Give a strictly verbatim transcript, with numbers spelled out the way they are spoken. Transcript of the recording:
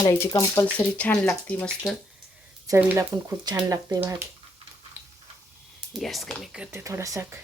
घालायची कंपल्सरी, छान लागते मस्त, चवीला पण खूप छान लागते भात. गॅस कमी करते थोडासा.